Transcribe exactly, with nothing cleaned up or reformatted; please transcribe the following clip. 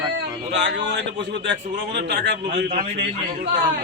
ওরা আগেও এটা বসে বসে দেখছে, ওরা মনে হয় টাকার লোভী।